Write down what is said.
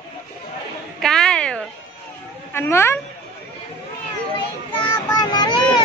कहाँ आए हो अनमोल?